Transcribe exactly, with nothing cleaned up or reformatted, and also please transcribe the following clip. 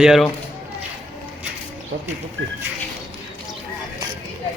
યારો.